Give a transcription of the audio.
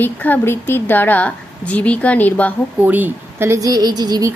ভিক্ষাবৃত্তির দ্বারা জীবিকা নির্বাহ করি। তাহলে যে এই যে জীবিকা।